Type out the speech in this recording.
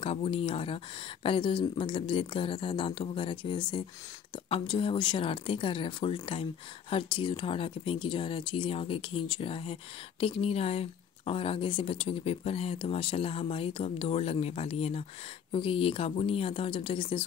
काबू नहीं आ रहा। पहले तो मतलब ज़िद कर रहा था दांतों वगैरह की वजह से, तो अब जो है वो शरारतें कर रहा है फुल टाइम, हर चीज़ उठा उठा के फेंकी जा रहा है, चीज़ें आगे खींच रहा है, टिक नहीं रहा है। और आगे से बच्चों के पेपर हैं, तो माशाल्लाह हमारी तो अब दौड़ लगने वाली है ना, क्योंकि ये काबू नहीं आता और जब तक इसने।